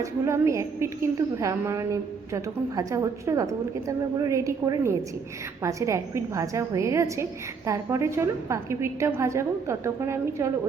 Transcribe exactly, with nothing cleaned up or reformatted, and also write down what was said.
মাছগুলো আমি এক পিঠ কিন্তু মানে যতক্ষণ ভাজা হচ্ছিলো ততক্ষণ কিন্তু আমি ওগুলো রেডি করে নিয়েছি। মাছের এক পিঠ ভাজা হয়ে গেছে, তারপরে চলো বাকি পিঠটা ভাজা হোক, ততক্ষণ আমি চলো।